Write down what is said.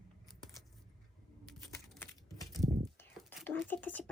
저도 한 세트씩.